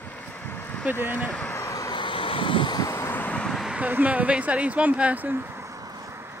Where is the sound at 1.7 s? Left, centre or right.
Left.